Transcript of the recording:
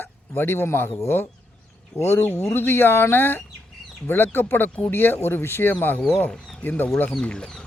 வடிவமாகவோ ஒரு உறுதியான விளக்கப்படக்கூடிய ஒரு விஷயமாகவோ இந்த உலகம் இல்லை.